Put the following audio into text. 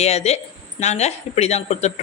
கிடையாது. நாங்கள் இப்படி தான் கொடுத்துட்ருக்கோம்.